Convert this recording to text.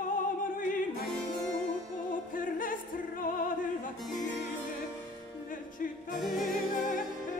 Chiamano in aiuto per le strade latine le cittadine.